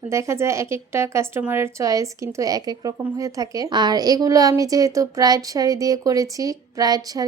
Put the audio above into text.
দেখা যায় এক একটা কাস্টমারের চয়েস কিন্তু এক এক রকম হয়ে থাকে। আর এগুলো আমি যেহেতু প্রাইড শাড়ি দিয়ে করেছি, প্রাইড শাড়ি।